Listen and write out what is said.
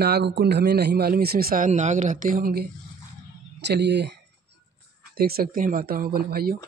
नागकुंड हमें नहीं मालूम, इसमें शायद नाग रहते होंगे। चलिए देख सकते हैं माताओं बहन भाइयों।